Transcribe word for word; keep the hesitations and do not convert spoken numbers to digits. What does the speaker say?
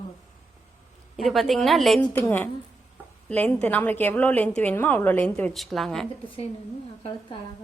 இது பார்த்தீங்கன்னா லென்த்துங்க. லென்த்து நம்மளுக்கு எவ்வளோ லென்த்து வேணுமோ அவ்வளோ லென்த்து வச்சுக்கலாங்க. இந்த டிசைன் வந்து கழுத்து அழகாக.